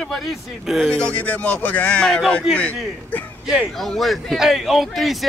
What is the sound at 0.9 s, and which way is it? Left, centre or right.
Speech, centre.